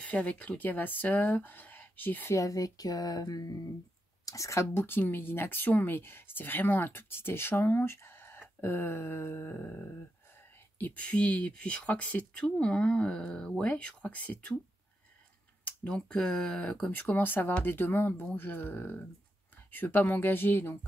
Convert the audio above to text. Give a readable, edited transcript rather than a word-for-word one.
Fait avec Claudia Vasseur, j'ai fait avec Scrapbooking Made in Action, mais c'était vraiment un tout petit échange. Et puis je crois que c'est tout. Hein. Ouais, je crois que c'est tout. Donc, comme je commence à avoir des demandes, bon, je veux pas m'engager, donc.